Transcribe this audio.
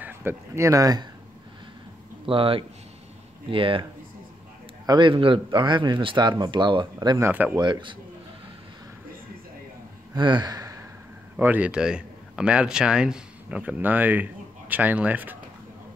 But, you know, like, yeah. I haven't even started my blower. I don't even know if that works. What do you do? I'm out of chain. I've got no chain left.